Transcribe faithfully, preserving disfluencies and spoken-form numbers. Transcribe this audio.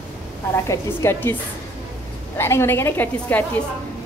Para gadis-gadis. Lek ning ngene kene gadis-gadis.